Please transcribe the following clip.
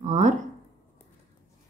R.